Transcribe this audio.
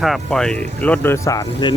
ถ้าปล่อยรถโดยสารเดี๋ยว